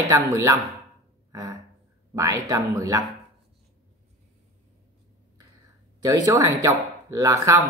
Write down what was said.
715. 715. Chữ số hàng chục là 0.